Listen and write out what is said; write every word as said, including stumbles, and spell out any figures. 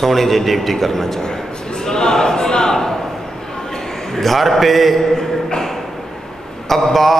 सोहनी जी duty करना चाह। घर पे अब्बा।